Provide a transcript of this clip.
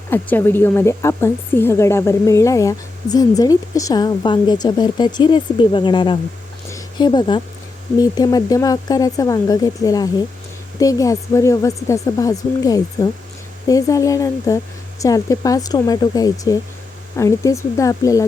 आजच्या व्हिडिओमध्ये आपण सिंहगडावर मिळणाऱ्या झणझणीत अशा वांग्याच्या भरताची रेसिपी बघणार आहोत. हे बघा, मी इथे मध्यम आकाराचं वांगं घेतलेलं आहे. ते गॅसवर व्यवस्थित असं भाजून घ्यायचं. ते झाल्यानंतर 4 ते 5 टोमॅटो घ्यायचे आणि ते सुद्धा आपल्याला.